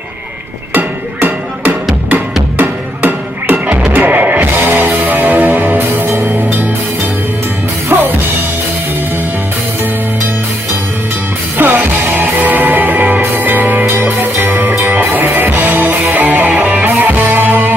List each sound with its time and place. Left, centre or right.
0.7 s music: right
7.9 s music: right
11.5 s music: right